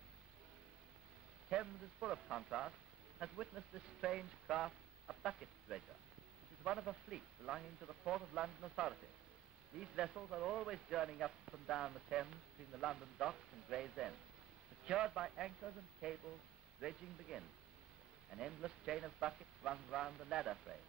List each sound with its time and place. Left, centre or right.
1.5 s speech: right